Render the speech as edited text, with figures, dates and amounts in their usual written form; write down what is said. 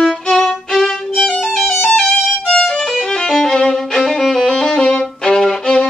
(no speech)